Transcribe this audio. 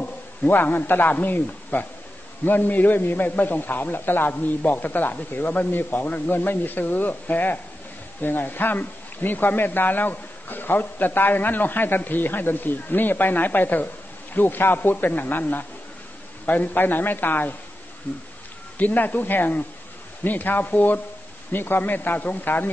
ว่างั้นตลาดมี เงินมีด้วยมีไม่ต้องถามละตลาดมีบอกแต่ตลาดเฉยๆว่าไม่มีของเงินไม่มีซื้อแพ้ ยังไงถ้ามีความเมตตาแล้วเขาจะตายอย่างนั้นเราให้ทันทีให้ทันทีนี่ไปไหนไปเถอะลูกชาวพุทธเป็นอย่างนั้นนะ ไปไหนไม่ตาย กินได้ทุกแห่ง นี่ชาวพุทธมีความเมตตาสงสาร